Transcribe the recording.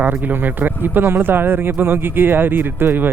6 kilometre. ഇപ്പം നമ്മൾ താഴെ ഇറങ്ങിയപ്പോൾ നോക്കിക്ക് ആ ഒരു ഇരുട്ട് വൈബായി.